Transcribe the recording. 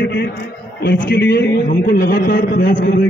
और इसके लिए हमको लगातार प्रयास कर रहे।